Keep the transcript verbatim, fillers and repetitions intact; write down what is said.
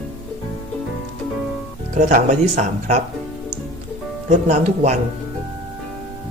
กระถางใบที่สามครับ รดน้ำทุกวัน